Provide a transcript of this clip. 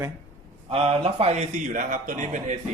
ไหม รับไฟ AC อยู่แล้วครับ ตัวนี้เป็น AC.